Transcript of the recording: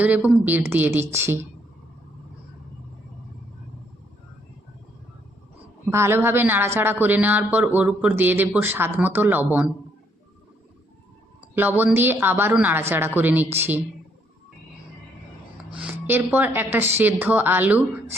এবং বিট দিয়ে দিচ্ছি। ভালোভাবে নাড়াচাড়া করে নেওয়ার পর ওর উপর দিয়ে দেব স্বাদ মতো লবণ। লবণ দিয়ে আবারও নাড়াচাড়া করে নিচ্ছি। এরপর একটা সেদ্ধ আলু।